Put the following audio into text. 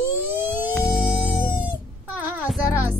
Ага, зараз.